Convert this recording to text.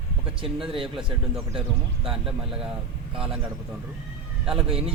ఒక చిన్నది రేకుల షెడ్ ఉంది, ఒకటే రూము, దాంట్లో మెల్లగా కాలం గడుపుతుండ్రు. వాళ్ళకు ఎన్ని.